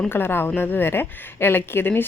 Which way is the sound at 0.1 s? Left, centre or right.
Left.